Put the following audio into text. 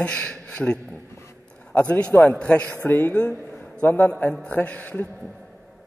Dreschschlitten. Also nicht nur ein Dreschflegel, sondern ein Dreschschlitten.